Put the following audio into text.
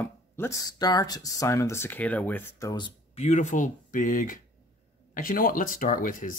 Let's start Simon the Cicada with those beautiful big... Actually, you know what? Let's start with his